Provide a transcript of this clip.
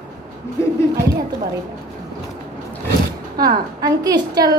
അതിനകത്ത് പറയില്ല. ആ, എനിക്ക് ഇഷ്ടമുള്ള.